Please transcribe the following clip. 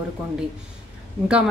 కోరుకోండి. ఇంకా.